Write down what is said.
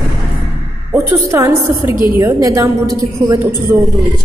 30 tane 0 geliyor. Neden? Buradaki kuvvet 30 olduğu için.